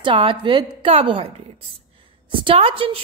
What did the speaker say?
Start with carbohydrates. Starch and